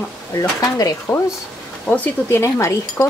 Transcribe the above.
Los cangrejos, o si tú tienes mariscos.